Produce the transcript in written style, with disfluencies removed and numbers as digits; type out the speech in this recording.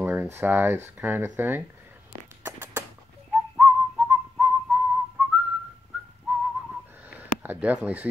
In size kind of thing. I definitely see